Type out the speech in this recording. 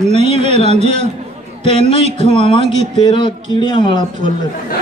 نہیں وے رانجھیا، تینوں ای کھواواں گی تیرا کیڑیاں والا پھل۔